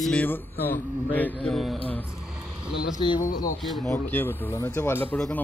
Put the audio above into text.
Sleeve. നമ്മുടെ sleeve നോക്കിയേ പറ്റുള്ളൂ. എന്ന് വെച്ചാൽ വല്ലപ്പോഴൊക്കെ.